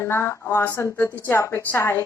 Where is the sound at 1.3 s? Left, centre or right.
Left.